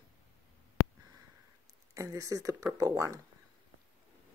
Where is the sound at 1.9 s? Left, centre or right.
Centre.